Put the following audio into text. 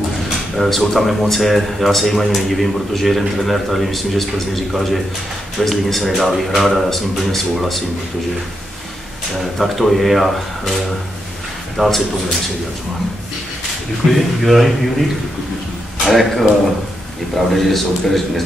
Jsou tam emoce, já se jim ani nedivím, protože jeden trenér tady, myslím, že z Plzně říkal, že ve Zlíně se nedá vyhrát a já s ním plně souhlasím, protože tak to je a dál se k tomu nemusím vyjadřovat. Děkuji. Juraj, Juri? A tak je pravda, že soupeř.